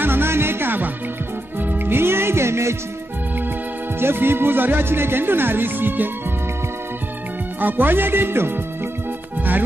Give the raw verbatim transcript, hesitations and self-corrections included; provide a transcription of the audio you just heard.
Anọ naanị ịka agba na ihe anyị ga-eme echi, chefu ibu ụzọ rịọ Chineke ndụ na-arụ isi ike. Ọkwa onye dị ndụ. Arụ.